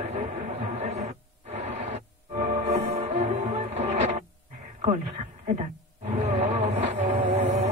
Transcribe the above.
Κόλλησα. Εντάξει.